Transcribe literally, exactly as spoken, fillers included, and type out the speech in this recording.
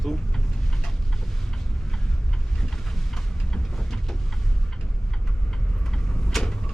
Tu.